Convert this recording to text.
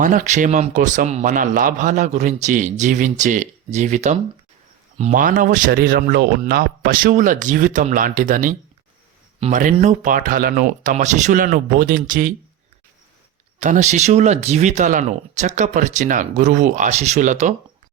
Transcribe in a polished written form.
మన క్షేమం కోసం, మన లాభాల గురించి జీవించే జీవితం మానవ శరీరంలో ఉన్న పశువుల జీవితం లాంటిదని మరెన్నో పాఠాలను తమ శిష్యులను బోధించి తన శిశువుల జీవితాలను చక్కపరిచిన గురువు ఆశీస్సులతో.